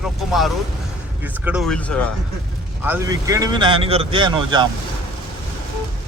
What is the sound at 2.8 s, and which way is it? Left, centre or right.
Speech, centre.